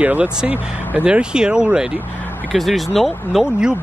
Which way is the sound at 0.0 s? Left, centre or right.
Right.